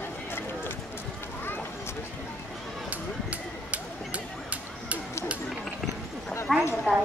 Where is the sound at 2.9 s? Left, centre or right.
Right.